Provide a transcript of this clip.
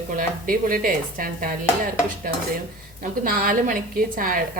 അടിപൊളി ടേസ്റ്റാണ് കേട്ടോ, എല്ലാവർക്കും ഇഷ്ടമാവും ചെയ്യും. നമുക്ക് 4 മണിക്ക് ചായ.